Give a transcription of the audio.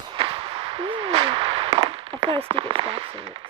Yeah. I thought a stick at Sparks.